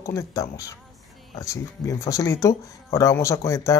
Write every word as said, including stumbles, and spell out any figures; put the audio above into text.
Conectamos. Así, bien facilito. Ahora vamos a conectar.